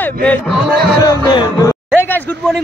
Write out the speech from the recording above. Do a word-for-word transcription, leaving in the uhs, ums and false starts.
Hey guys, good morning.